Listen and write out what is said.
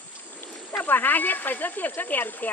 เจ้าไปหาเฮ็ดไปเสียเทียบเสียแดนแถ